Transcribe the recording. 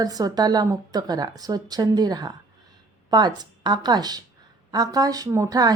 स्वतःला मुक्त करा, स्वच्छंदी राहा. 5. आकाश. आकाश मोठा आहे.